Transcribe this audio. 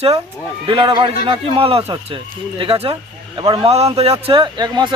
ডিলারের বাড়িতে নাকি মাল হচ্ছে, ঠিক আছে। এবার মাল আনতে যাচ্ছে এক মাসে।